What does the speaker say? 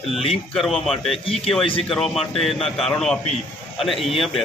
Link કરવા માટે, e KYC કરવા માટેના કારણો આપી અને અહીંયા.